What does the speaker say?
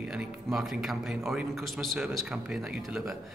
Any marketing campaign or even customer service campaign that you deliver.